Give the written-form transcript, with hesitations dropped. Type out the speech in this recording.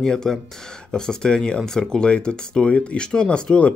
Монета в состоянии uncirculated стоит, и что она стоила.